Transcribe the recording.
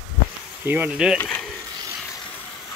You want to do it?